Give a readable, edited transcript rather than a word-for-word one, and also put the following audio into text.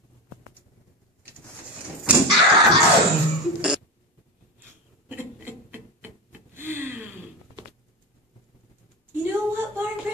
You know what, Barbara?